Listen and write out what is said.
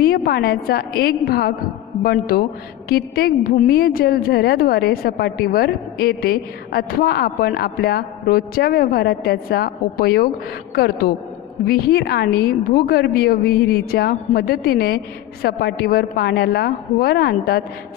पाण्याचा एक भाग बनतो. कित्येक भूमिय जल झऱ्याद्वारे सपाटीवर येते अथवा आपण आपल्या रोजच्या व्यवहारात त्याचा उपयोग करतो. विहीर आणि भूगर्भीय विहिरीच्या मदतीने सपाटीवर पाण्याला वर आणतात.